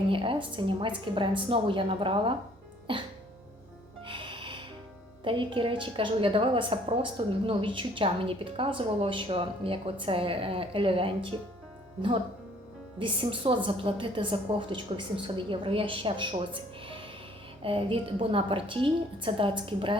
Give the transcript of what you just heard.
S, це німецький бренд. Знову я набрала. Деякі речі, кажу, я дивилася просто, ну, відчуття мені підказувало, що як оце Елевенті. Ну, 800 заплатити за кофточку, 800 євро, я ще в шоці. Від Bonaparte, це датський бренд.